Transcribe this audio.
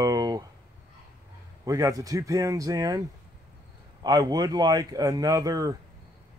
So we got the two pins in. I would like another.